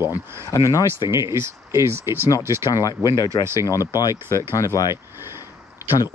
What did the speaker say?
One. And the nice thing is it's not just kind of like window dressing on a bike that kind of